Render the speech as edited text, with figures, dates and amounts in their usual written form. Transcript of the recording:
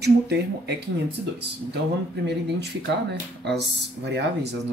Último termo é 502. Então vamos primeiro identificar, né, as variáveis, as